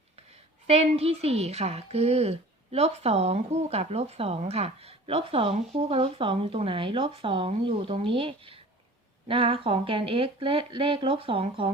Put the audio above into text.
เส้นที่ 4 ค่ะ คือลบ2คู่กับลบ2ค่ะลบ2คู่กับลบ2อยู่ตรงไหนลบ2อยู่ตรงนี้ นะคะของแกน x และเลขลบ2ของ